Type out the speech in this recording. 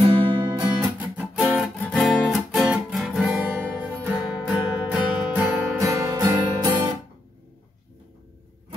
(no speech)